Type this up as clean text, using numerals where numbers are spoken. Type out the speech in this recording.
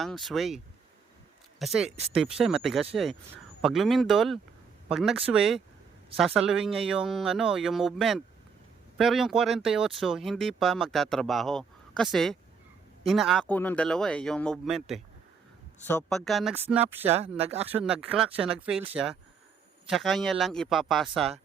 Sway. Kasi stiff siya, matigas siya eh. Pag lumindol, pag nag-sway, sasaluhin niya yung movement. Pero yung 48 hindi pa magtatrabaho kasi inaako nung dalawa eh, yung movement eh. So pagka nag-snap siya, nag-action, nag-crack siya, nag-fail siya, tsaka niya lang ipapasa.